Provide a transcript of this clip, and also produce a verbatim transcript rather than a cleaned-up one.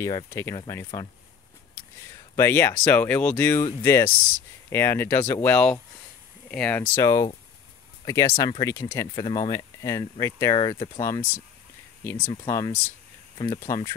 I've taken with my new phone. But yeah, so it will do this, and it does it well. And so I guess I'm pretty content for the moment. And right there, the plums, eating some plums from the plum tree.